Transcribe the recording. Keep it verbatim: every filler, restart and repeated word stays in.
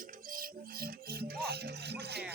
โอ้รถแห่